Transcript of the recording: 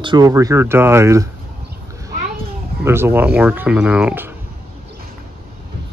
Two over here died. There's a lot more coming out.